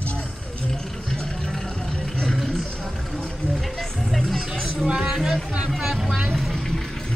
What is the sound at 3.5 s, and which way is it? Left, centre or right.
Vehicle, centre.